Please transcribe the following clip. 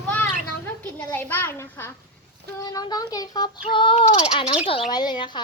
ว่าน้องต้องกินอะไรบ้างนะคะ คือน้องต้องกินข้าวโพดน้องจดเอาไว้เลยนะคะ